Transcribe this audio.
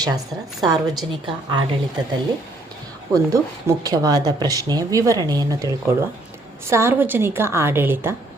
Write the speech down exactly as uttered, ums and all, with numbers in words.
ಶಾಸ್ತ್ರ ಸಾರ್ವಜನಿಕ ಆಡಳಿತದಲ್ಲಿ ಒಂದು ಮುಖ್ಯವಾದ ಪ್ರಶ್ನೆಯ ವಿವರಣೆಯನ್ನು ತಿಳ್ಕೊಳ್ಳುವ. ಸಾರ್ವಜನಿಕ ಆಡಳಿತ.